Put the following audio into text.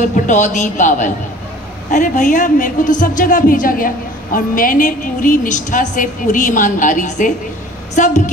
पटौदी, बावल। अरे भैया, मेरे को तो सब जगह भेजा गया और मैंने पूरी निष्ठा से, पूरी ईमानदारी से सब।